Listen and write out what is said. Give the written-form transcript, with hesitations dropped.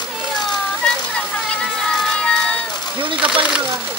감사합니다. 감기 조심하세요. 비 오니까 빨리 들어가.